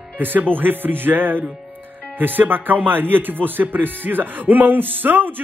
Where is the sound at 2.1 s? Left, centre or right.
Right.